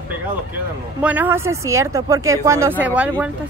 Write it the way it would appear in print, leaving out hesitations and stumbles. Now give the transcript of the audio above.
Pegados quedan, ¿no? Bueno, eso sí es cierto, porque cuando se va vuelta.